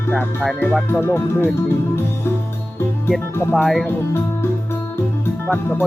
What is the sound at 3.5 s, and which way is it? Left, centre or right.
Speech, centre.